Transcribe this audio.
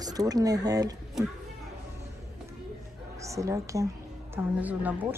Текстурний гель. Всілякі там внизу набор.